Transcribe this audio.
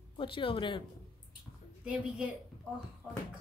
What you over there? Then we get all the.